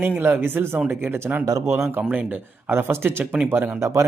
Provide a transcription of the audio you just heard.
ரன்னிங்கில் whistle sound கேட்டுச்சுன்னா turbo தான் complaint. அதை ஃபஸ்ட்டு செக் பண்ணி பாருங்கள். அந்த பாருங்க.